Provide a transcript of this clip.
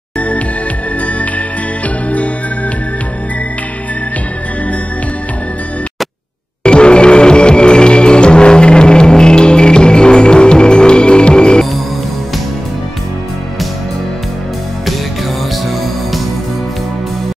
Because of.